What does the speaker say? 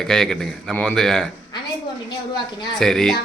கையை கட்டுங்க. நம்ம வந்து அமைப்பு ஒன்றினை உருவாக்கினார். சரி. இந்த.